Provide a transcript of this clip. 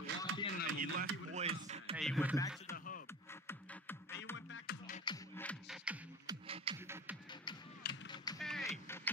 He left, boys. Hey, he went back to the hub. Hey, he went back to the hub. Hey!